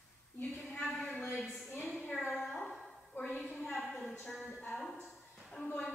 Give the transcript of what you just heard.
You can have your legs in parallel or you can have them turned out. I'm going